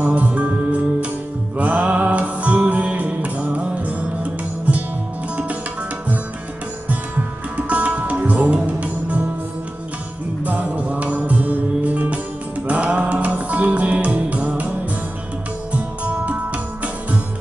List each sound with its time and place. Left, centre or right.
0.0 s music: right
7.5 s music: right
10.4 s music: right
15.7 s music: right